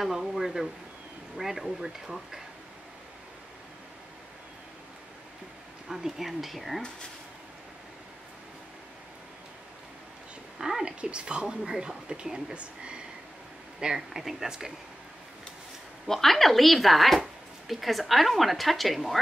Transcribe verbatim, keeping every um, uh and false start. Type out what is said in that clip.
Yellow where the red overtook on the end here. And it keeps falling right off the canvas. There, I think that's good. Well, I'm gonna leave that because I don't wanna touch anymore.